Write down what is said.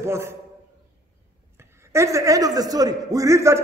Both. At the end of the story, we read that